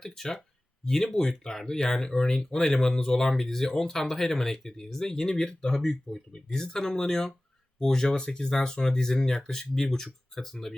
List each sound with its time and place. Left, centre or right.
0.0 s speech: centre